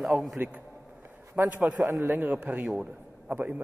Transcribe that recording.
Augenblick, manchmal für eine längere Periode, aber immer.